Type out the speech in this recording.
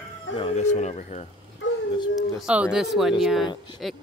No, this one over here. This branch, this one, yeah. Branch.